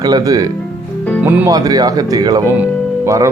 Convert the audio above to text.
மக்களது முன்மாதிரியாக திகழவும் வரம்.